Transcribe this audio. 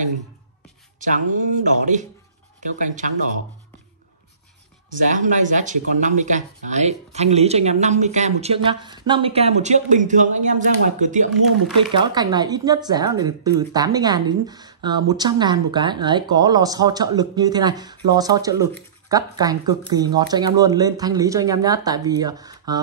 Trắng đỏ đi, kéo cành trắng đỏ. Giá hôm nay giá chỉ còn 50k. Đấy, thanh lý cho anh em 50k một chiếc nhá. 50k một chiếc. Bình thường anh em ra ngoài cửa tiệm mua một cây kéo cành này ít nhất giá là từ 80.000 đến 100.000 một cái. Đấy, có lò xo trợ lực như thế này, lò xo trợ lực cắt cành cực kỳ ngọt cho anh em luôn. Lên thanh lý cho anh em nhá. Tại vì